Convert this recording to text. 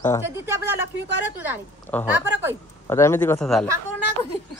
ସେ ଦ୍ୱିତୀୟ ପୂଜା ଲକ୍ଷ୍ମୀ କରେ, ତୁ ଜାଣି ତାପରେ କହିବୁ। ଏମିତି କଥା ତାହେଲେ। ଠାକୁର ନା।